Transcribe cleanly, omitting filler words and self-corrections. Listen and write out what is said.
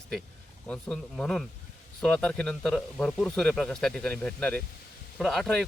असते. म्हणून 16 तारखेनंतर भरपूर सूर्यप्रकाश त्या ठिकाणी भेटणार आहे. थोडं 18.